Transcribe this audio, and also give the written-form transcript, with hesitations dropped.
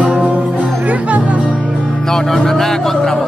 No, no, no, nada contra vos.